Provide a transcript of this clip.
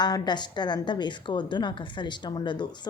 Dust అదంతా వేసుకోవద్దు, నాకు అస్సలు ఇష్టం ఉండదు. సో.